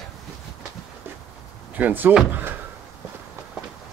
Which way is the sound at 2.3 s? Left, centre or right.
Right.